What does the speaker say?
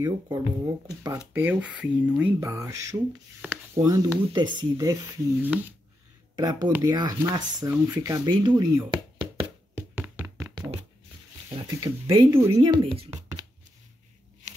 Eu coloco papel fino embaixo, quando o tecido é fino, para poder a armação ficar bem durinha, ó. Ó, ela fica bem durinha mesmo.